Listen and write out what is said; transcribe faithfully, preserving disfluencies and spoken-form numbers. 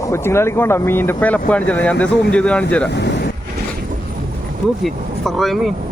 കൊച്ചുങ്ങളെ കളിക്കണ്ട, മീനിന്റെ പെലപ്പ് കാണിച്ചു തരാം. ഞാൻ സൂം ചെയ്ത് കാണിച്ചു തരാം. നോക്കി, ഇത്രയും മീൻ.